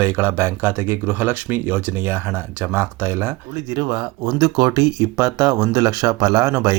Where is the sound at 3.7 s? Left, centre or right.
Right.